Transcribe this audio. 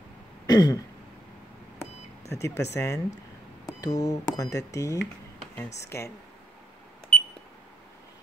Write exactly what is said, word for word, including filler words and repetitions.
thirty percent, two quantity, and scan.